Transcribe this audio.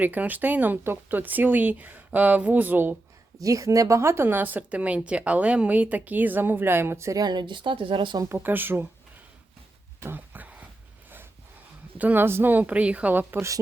Кронштейном, тобто цілий вузол. Їх небагато на асортименті, але ми такі замовляємо. Це реально дістати, зараз вам покажу. Так. До нас знову приїхала поршньова.